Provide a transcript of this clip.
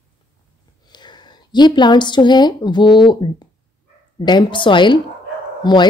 ये प्लांट्स जो हैं वो डैम्प सॉइल,